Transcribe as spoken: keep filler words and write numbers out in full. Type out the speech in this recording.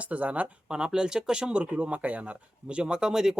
जाणार, पण आपल्याला चक्क शंभर किलो मका येणार. म्हणजे मकामध्ये.